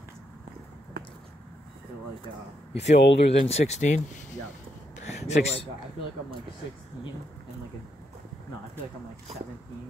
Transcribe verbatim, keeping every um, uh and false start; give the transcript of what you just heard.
I feel like, uh, You feel older than sixteen? Yeah. I feel Six. Like, uh, I feel like I'm like sixteen and like a, no, I feel like I'm like seventeen.